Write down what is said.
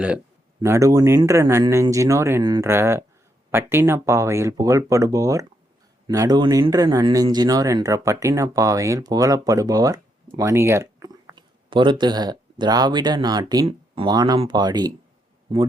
நடுவு நின்ற நன்னெஞ்சினோர் என்ற பட்டினப்பாவையில் புகழப்படுபவர். நடுவு நின்ற நன்னெஞ்சினோர் என்ற பட்டினப்பாவையில் புகழப்படுபவர் வணிகர். பொருத்துக. திராவிட நாட்டின் வானம்பாடி.